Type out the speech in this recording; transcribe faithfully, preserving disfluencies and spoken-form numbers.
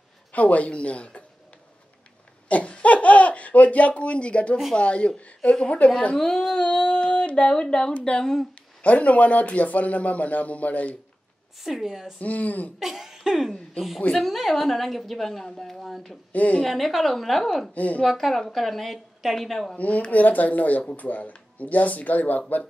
How are you, Naaka? Ojja kunjiga, tofaayo. Eh, obudde buna. Ddamu, ddamu, ddamu, ddamu. Ate no mwana wattu yafaanana maama n'amumalayo. Serious? Mm. Gwe. Nze munaye baana nange kujja bangamba abantu Eh. nga naye kale omulaba ono Eh. lwakala bukala, naye talina wa. Mm, era talina we yakutwala, jasi kale lwakuba.